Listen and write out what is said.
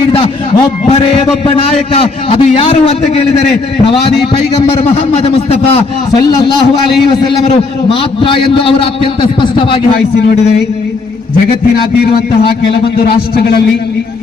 ನೀಡಿದ ಒಬ್ಬರೇ ಒಬ್ಬ ನಾಯಕ, ಅದು ಯಾರು ಅಂತ ಕೇಳಿದರೆ ಪ್ರವಾದಿ ಪೈಗಂಬರ್ ಮೊಹಮ್ಮದ್ ಮುಸ್ತಫಾ ಸಲ್ಲಲ್ಲಾಹು ಅಲೈಹಿ ವಸಲ್ಲಮರು ಮಾತ್ರ ಎಂದು ಅವರು ಅತ್ಯಂತ ಸ್ಪಷ್ಟವಾಗಿ ಹಾಯಿಸಿ ನೋಡಿದರೆ, ಜಗತ್ತಿನ ಇರುವಂತಹ ಕೆಲವೊಂದು ರಾಷ್ಟ್ರಗಳಲ್ಲಿ.